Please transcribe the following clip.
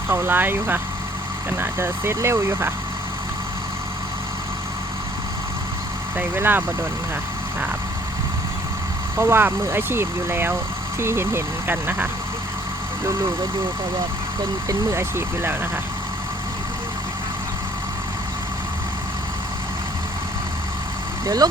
ข้าวหลายอยู่ค่ะ ก็น่าจะเสร็จเร็วอยู่ค่ะ ใช้เวลาบ่ดนค่ะ ครับ เพราะว่ามืออาชีพอยู่แล้วที่เห็นๆ กันนะคะ รู้ๆ กันอยู่ เพราะว่าเป็นมืออาชีพอยู่แล้วนะคะ เดี๋ยวลง